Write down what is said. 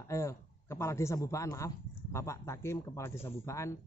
Kepala Desa Bubaan, maaf, Bapak Takim, Kepala Desa Bubaan.